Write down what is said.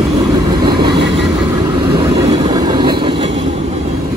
(no speech)